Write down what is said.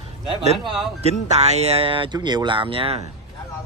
Để Đến chính tay chú Nhiều làm nha.